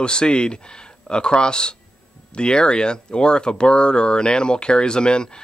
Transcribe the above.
Seed across the area, or if a bird or an animal carries them in.